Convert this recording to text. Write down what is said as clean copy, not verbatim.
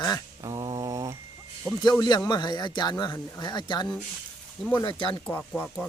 อ๋อ ผมจะเอาเลี้ยงมาให้อาจารย์ว่าหั่น ให้อาจารย์ นิมนต์อาจารย์กรอกกรอกกรอก